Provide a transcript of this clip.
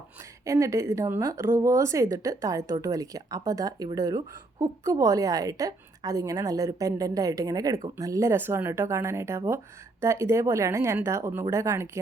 എന്നിട്ട് ഇതിനൊന്ന് റിവേഴ്സ് ചെയ്തിട്ട് താഴത്തോട്ട് വലിക്കുക. അപ്പോൾ അതാ ഇവിടെ ഒരു ഹുക്ക് പോലെ ആയിട്ട് അതിങ്ങനെ നല്ലൊരു പെൻഡന്റായിട്ട് ഇങ്ങനെ കിടക്കും. നല്ല രസമാണ് കേട്ടോ കാണാനായിട്ട്. അപ്പോൾ ഇതേപോലെയാണ് ഞാൻ ഇതാ ഒന്നുകൂടെ കാണിക്കുക.